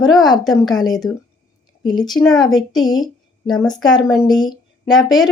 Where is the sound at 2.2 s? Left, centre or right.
Centre.